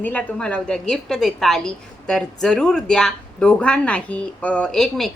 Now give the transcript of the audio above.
तुम्हाला उद्या गिफ्ट देता आली तर जरूर द्या दोघांनाही एकमेक.